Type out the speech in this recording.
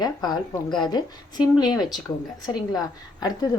பால் பொங்காது. சிம்லேயும் வச்சுக்கோங்க, சரிங்களா? அடுத்தது.